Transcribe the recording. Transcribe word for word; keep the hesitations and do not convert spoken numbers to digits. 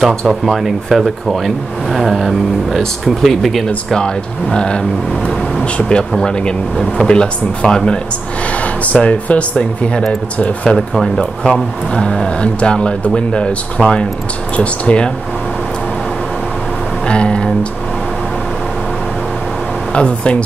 Start off mining Feathercoin. Um, it's a complete beginner's guide. Um, should be up and running in, in probably less than five minutes. So first thing, if you head over to feathercoin dot com uh, and download the Windows client just here, and other things.